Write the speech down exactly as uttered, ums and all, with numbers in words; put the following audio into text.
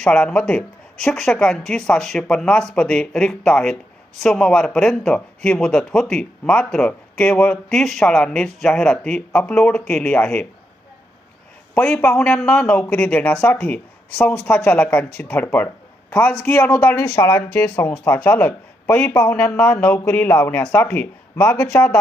शाळांमध्ये शिक्षकांची सातशे पन्नास पदे रिक्त आहेत. सोमवारपर्यंत ही मुदत होती, मात्र केवळ तीस शाळांनीच जाहिराती अपलोड केली आहे. पै पाहुण्यांना नोकरी देण्यासाठी संस्थाचालकांची धडपड. खाजगी अनुदानित शाळांचे संस्थाचालक पै पाहुण्यांना नोकरी लावण्यासाठी मागच्या.